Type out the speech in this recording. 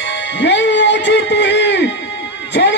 ନେଉଅଛୁ ତୁହି।